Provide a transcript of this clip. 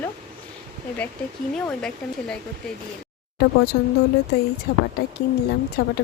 এই ব্যাগটা কিনে ওই ব্যাগটা আমি সেলাই করতে দিয়ে পছন্দ হলো, তাই এই ছাপাটা কিনলাম। ছাপাটা।